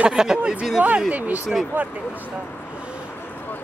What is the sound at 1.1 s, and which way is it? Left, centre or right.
Speech, right.